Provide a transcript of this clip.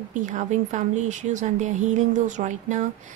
Be having family issues and they are healing those right now.